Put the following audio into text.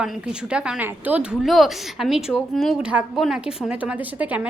কিছুটা, কারণ এত ধুলো, আমি চোখ মুখ ঢাকবো নাকি ফোনে তোমাদের সাথে ক্যামেরা।